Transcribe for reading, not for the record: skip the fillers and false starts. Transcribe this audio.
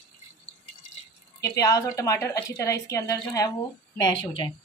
कि प्याज और टमाटर अच्छी तरह इसके अंदर जो है वो मैश हो जाए।